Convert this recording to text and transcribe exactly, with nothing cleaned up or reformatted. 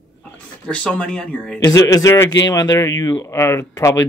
There's so many on here. Is there is there a game on there you are probably